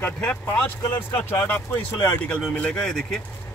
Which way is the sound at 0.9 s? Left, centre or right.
Left.